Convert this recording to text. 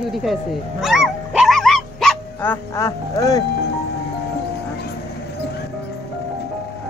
ৰুটি খাই আছে। আহ আহ।